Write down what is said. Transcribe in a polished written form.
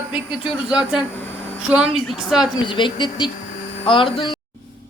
Bekletiyoruz zaten. Şu an biz 2 saatimizi beklettik. Ardından